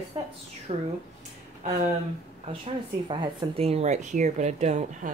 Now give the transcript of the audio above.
That's true. I was trying to see if I had something right here, but I don't have.